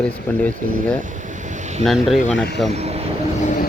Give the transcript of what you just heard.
பண்ணி வச்சுக்கோங்க. நன்றி, வணக்கம்.